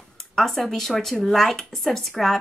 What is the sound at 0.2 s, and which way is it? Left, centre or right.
Speech, centre.